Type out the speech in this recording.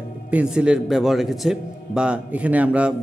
পেন্সিলের ব্যবহার রেখেছে, বা এখানে আমরা।